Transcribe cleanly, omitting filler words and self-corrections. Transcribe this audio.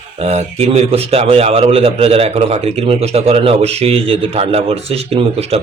কৃমির কোষটা আমি আবার বলে দিই, আপনারা যারা এখনো পাখির কৃমির কোষটা করেন না, অবশ্যই যেহেতু ঠান্ডা পড়ছে কৃমির কোষটা।